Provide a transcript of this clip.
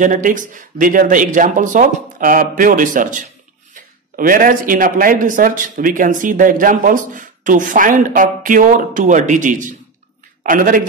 Genetics. These are the examples of pure research. Whereas in applied research, we can see the examples to find a cure to a disease. Another